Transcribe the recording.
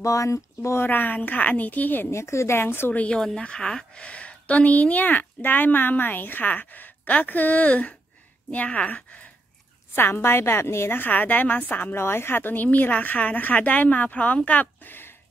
บอนโบราณค่ะ อันนี้ที่เห็นเนี่ยคือแดงสุริยนต์นะคะ ตัวนี้เนี่ยได้มาใหม่ค่ะ ก็คือ เนี่ยค่ะ3ใบแบบนี้นะคะ ได้มา300ค่ะ ตัวนี้มีราคานะคะ ได้มาพร้อมกับ